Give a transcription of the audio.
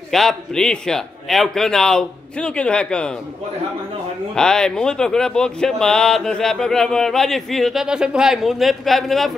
Capricha é o canal Sinuquinha do Recanto. Não pode errar mais não, Raimundo. Raimundo, procura boa que você mata. Você vai procurar mais difícil. Eu tô torcendo pro Raimundo, nem porque o Raimundo é mais.